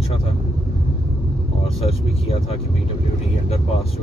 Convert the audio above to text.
अच्छा था और सर्च भी किया था कि PWD underpass जो।